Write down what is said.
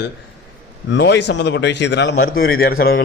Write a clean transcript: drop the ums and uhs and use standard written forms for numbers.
நோய் சம்மந்தப்பட்ட விஷயத்தினால மருத்துவ ரீதியான செலவுகள்.